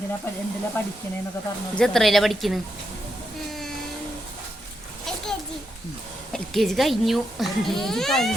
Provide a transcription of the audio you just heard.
എന്തിലാ പഠിക്കണേന്നൊക്കെ പറഞ്ഞു. ഇജ്ജ് എത്രയിലാ പഠിക്കണ്? LKG കഴിഞ്ഞു.